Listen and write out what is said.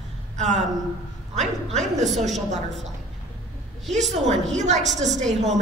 I'm the social butterfly. He's the one, he likes to stay home.